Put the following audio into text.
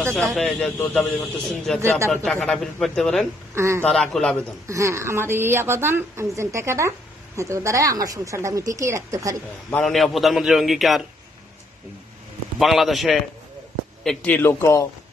আপনি যে দাবি করতেছেন যাতে আপনার টাকাটা ফেরত পেতে পারেন, তার আকুল আবেদন। হ্যাঁ, আমার এই আবেদন, আমি যেন টাকাটা হয়তো দ্বারা আমার সংসারটা আমি ঠিকই রাখতে পারি। মাননীয় প্রধানমন্ত্রীর অঙ্গীকার, বাংলাদেশে একটি লোক।